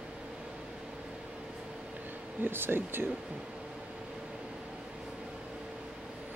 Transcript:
Yes, I do.